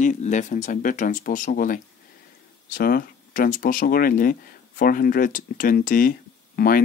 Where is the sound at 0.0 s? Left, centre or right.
Left.